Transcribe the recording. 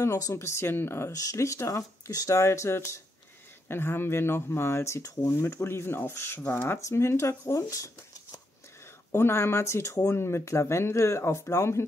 Noch so ein bisschen schlichter gestaltet. Dann haben wir nochmal Zitronen mit Oliven auf schwarz im Hintergrund. Und einmal Zitronen mit Lavendel auf blauem Hintergrund.